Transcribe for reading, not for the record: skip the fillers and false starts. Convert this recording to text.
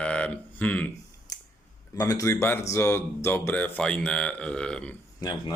Mamy tutaj bardzo dobre, fajne, nie wiem, jak to.